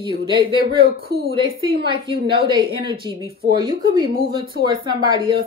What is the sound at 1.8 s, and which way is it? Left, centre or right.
A woman's voice, centre.